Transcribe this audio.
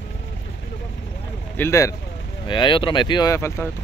Hilder, ahí hay otro metido, falta otro.